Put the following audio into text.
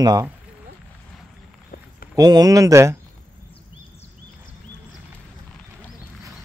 나? 공 없는데.